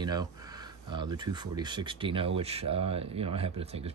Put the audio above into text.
Dino, the 246 Dino, which you know, I happen to think is